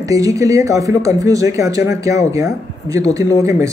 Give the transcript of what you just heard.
तेज़ी के लिए काफ़ी लोग कंफ्यूज है कि अचानक क्या हो गया। मुझे 2-3 लोगों के मैसेज।